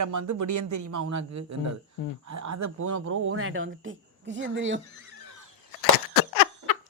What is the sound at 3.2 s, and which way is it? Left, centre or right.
Speech, right.